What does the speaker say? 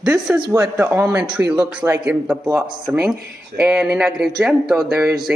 This is what the almond tree looks like in the blossoming. And in Agrigento, there is